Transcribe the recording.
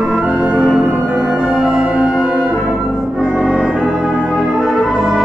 (no speech)